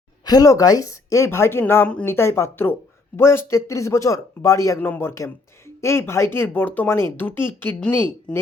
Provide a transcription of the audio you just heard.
Hello guys, এই ভাইটির নাম নিতাই পাত্র, বয়স 33 বছর, বাড়ি 1 নম্বর ক্যাম্প। এই ভাইটির বর্তমানে দুটি কিডনি।